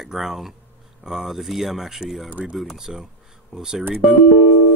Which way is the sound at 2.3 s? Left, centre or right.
Right.